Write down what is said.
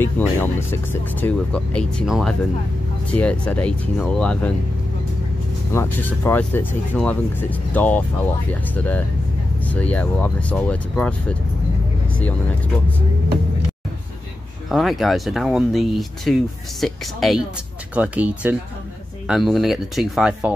Bignley on the 662, we've got 1811, T8Z 1811. I'm actually surprised that it's 1811 because its door fell off yesterday. So yeah, we'll have this all the way to Bradford. See you on the next bus. Alright guys, we're now on the 268 to Cleckheaton, and we're going to get the 254.